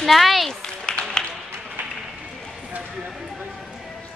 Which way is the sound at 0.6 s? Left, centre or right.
Left.